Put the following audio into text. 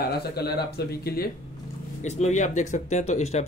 प्यारा सा कलर आप सभी के लिए। इसमें भी आप देख सकते हैं तो इस टाइप।